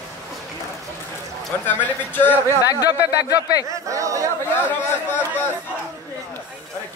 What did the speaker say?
One family picture. Backdrop पे, backdrop पे। बस बस बस।